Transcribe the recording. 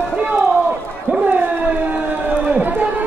차렷 경례!